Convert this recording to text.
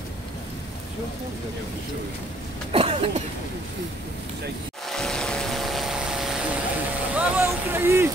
Слава Україні!